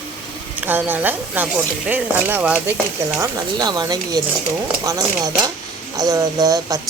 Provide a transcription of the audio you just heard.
அதனால் நான் போட்டுக்கிட்டேன். இது நல்லா வதக்கிக்கலாம். நல்லா வணங்கிடட்டும். வணங்கினா தான் அதோட பச்சை.